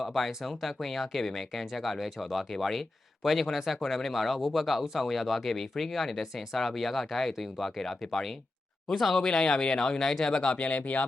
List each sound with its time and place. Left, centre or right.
0.0 s speech: centre; by 10.7 s left
10.7 s speech: left